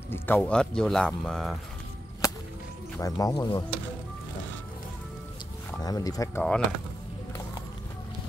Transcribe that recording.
Đi câu ếch vô làm vài món mọi người. Nãy mình đi phát cỏ nè.